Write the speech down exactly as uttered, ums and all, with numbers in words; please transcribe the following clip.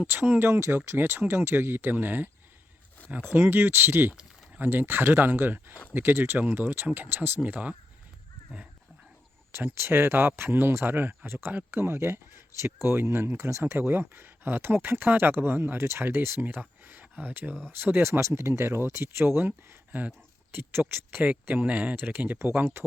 청정 지역 중에 청정 지역이기 때문에 공기의 질이 완전히 다르다는 걸 느껴질 정도로 참 괜찮습니다. 네. 전체 다 밭농사를 아주 깔끔하게 짓고 있는 그런 상태고요. 어, 토목 평탄화 작업은 아주 잘 되어 있습니다. 아, 저 서두에서 말씀드린 대로 뒤쪽은 어, 뒤쪽 주택 때문에 저렇게 이제 보강토.